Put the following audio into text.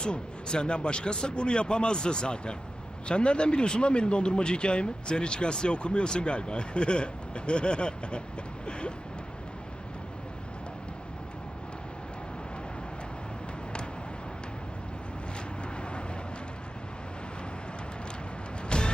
Senden başkası bunu yapamazdı zaten. Sen nereden biliyorsun lan benim dondurmacı hikayemi? Sen hiç gazete okumuyorsun galiba.